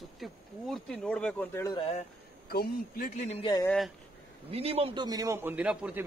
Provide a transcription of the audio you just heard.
ಸುತ್ತಿ ಪೂರ್ತಿ ನೋಡ್ಬೇಕು ಅಂತ ಹೇಳಿದ್ರೆ ಕಂಪ್ಲೀಟ್ಲಿ ನಿಮ್ಗೆ minimum to minimum ಒಂದಿನ ಪೂರ್ತಿ.